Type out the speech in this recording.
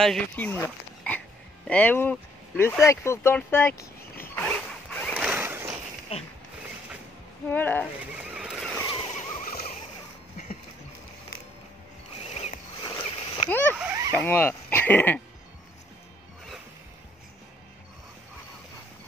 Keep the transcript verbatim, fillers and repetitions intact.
Ah, je filme là. Eh où? Le sac, fonce dans le sac. Voilà. Sur moi.